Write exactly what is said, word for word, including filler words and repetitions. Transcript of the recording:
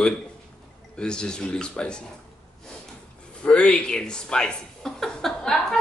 Good. It's just really spicy. Freaking spicy.